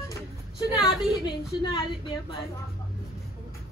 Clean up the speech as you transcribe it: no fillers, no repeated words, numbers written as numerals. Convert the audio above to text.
She nah beat mi. She nah lick mi, man.